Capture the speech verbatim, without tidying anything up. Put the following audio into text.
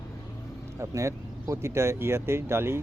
আপনার প্রতিটা ইয়াতেই ডালি।